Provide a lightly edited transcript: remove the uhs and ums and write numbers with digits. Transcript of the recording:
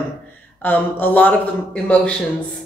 A lot of the emotions.